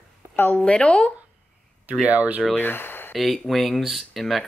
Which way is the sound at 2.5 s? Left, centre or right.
Left.